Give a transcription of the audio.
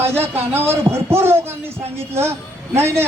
माझ्या कानावर भरपूर लोकांनी सांगितलं, नाही नाही.